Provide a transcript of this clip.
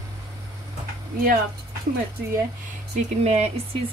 ये आपकी मर्ज़ी है, लेकिन मैं इस चीज़।